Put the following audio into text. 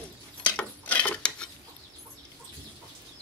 (no speech)